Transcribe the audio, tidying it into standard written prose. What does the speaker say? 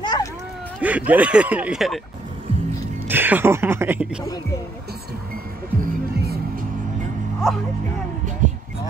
Get it, get it. Oh my.